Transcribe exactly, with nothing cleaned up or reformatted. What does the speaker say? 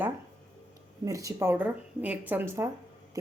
मिरची पावडर एक चमचा.